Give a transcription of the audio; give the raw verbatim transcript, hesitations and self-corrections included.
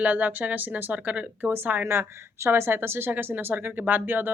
যাক, শেখ হাসিনা সরকার কেউ চায় না, সবাই চাইতেছে শেখ হাসিনা সরকারকে বাদ দেওয়া।